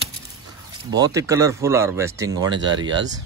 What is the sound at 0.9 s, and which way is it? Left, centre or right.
Speech, centre.